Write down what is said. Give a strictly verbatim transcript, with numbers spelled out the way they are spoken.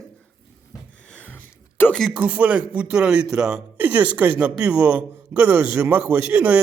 Taki kufelek półtora litra. Idziesz kajś na piwo, gadasz, że machłeś ino.